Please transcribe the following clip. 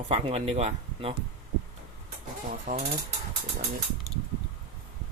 ฟังกันดีกว่าเนาะ หัวเขานะวันนี้